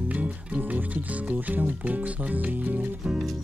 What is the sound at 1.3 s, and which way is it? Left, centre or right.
Speech, right.